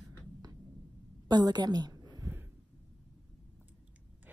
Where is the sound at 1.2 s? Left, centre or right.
Right.